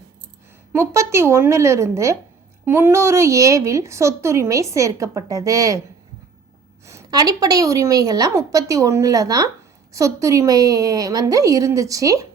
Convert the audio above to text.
31லிருந்து 300 ஏவில் சொத்துரிமை சேர்க்கப்பட்டது. அடிப்படை உரிமைகள்லாம் 31இல் தான் சொத்துரிமை வந்து இருந்துச்சு.